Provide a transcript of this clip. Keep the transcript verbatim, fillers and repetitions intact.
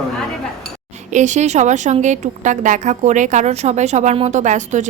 এসেই সবার সঙ্গে টুকটাক দেখা করে, কারণ সবাই সবার মতো ব্যস্ত।